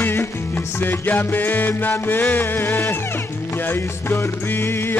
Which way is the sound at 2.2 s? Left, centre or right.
Left.